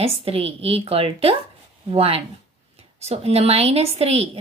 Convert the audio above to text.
3 equal to 1. So இந்த -3.